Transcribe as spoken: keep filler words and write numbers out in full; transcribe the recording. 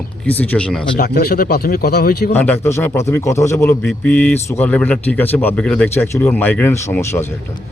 কী situation আছে। ডাক্তারের সাথে প্রাথমিক কথা হয়েছে কোনো? হ্যাঁ, ডাক্তারের সঙ্গে প্রাথমিক কথা হচ্ছে, বলো বিপি সুগার লেভেলটা ঠিক আছে, বাদ বাকিটা দেখছে। অ্যাকচুয়ালি ওর মাইগ্রেনের সমস্যা আছে একটা।